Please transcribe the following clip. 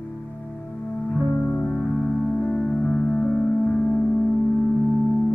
(no speech)